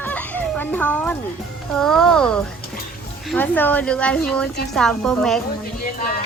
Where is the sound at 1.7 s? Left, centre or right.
Centre.